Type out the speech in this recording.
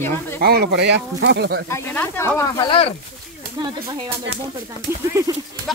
Vámonos por allá. Vámonos por allá. Vamos a jalar. No te puedes llevando el bumper también.